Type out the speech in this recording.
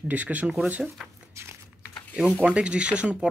Discussion করেছে এবং context discussion.